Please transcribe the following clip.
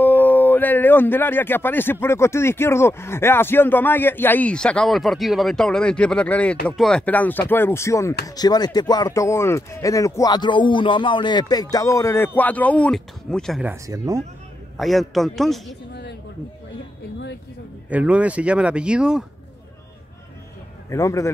El león del área que aparece por el costado izquierdo haciendo amague y ahí se acabó el partido lamentablemente para Claret. Toda esperanza, toda ilusión se va en este cuarto gol en el 4-1, amable espectador, en el 4-1. Muchas gracias, ¿no? Ahí entonces el 9 se llama el apellido, el hombre del